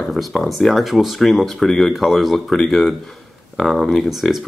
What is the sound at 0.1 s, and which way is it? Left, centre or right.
Speech, centre.